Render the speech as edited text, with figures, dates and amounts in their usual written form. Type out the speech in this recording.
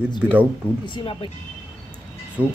With without tool. इसी में आप। So.